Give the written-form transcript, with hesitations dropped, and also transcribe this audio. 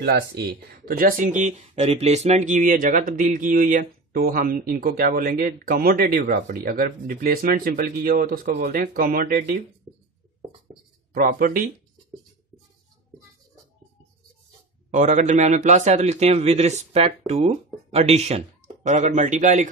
plus A। तो just इनकी replacement की हुई है, जगह तब्दील की हुई है, तो हम इनको क्या बोलेंगे, कम्यूटेटिव प्रॉपर्टी। अगर रिप्लेसमेंट सिंपल की हो तो उसको बोलते हैं कम्यूटेटिव प्रॉपर्टी, और अगर दरमियान में प्लस है तो लिखते हैं with respect to addition, और अगर मल्टीप्लाई लिखा।